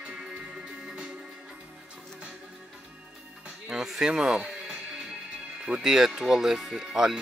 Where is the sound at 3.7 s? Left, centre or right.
Centre.